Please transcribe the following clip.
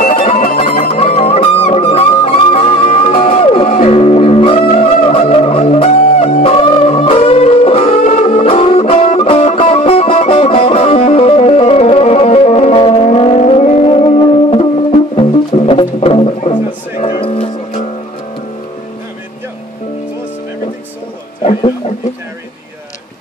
Sounds sick, dude. Yeah, man, yo, it's awesome. Everything's solo too, you know? You're carrying the.